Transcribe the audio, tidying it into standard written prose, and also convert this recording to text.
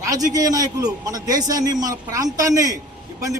రాజకీయ నాయకులు మన దేశాన్ని, మన ప్రాంతాన్ని ఇబ్బంది.